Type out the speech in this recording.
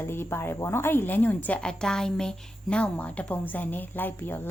လေးတွေပါတယ်ပေါ့နော်အဲ့ဒီလမ်းညွှန်ချက်အတိုင်းပဲနောက်မှာတပုံစံနဲ့လိုက်ပြီးတော့။